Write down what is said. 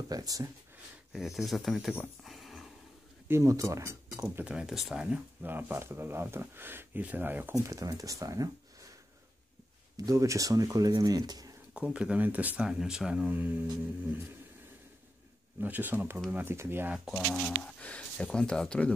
Pezzi, vedete esattamente qua. Il motore completamente stagno da una parte e dall'altra, il telaio completamente stagno, dove ci sono i collegamenti completamente stagno, cioè non ci sono problematiche di acqua e quant'altro. E